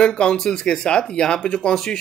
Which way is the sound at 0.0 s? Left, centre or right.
Centre.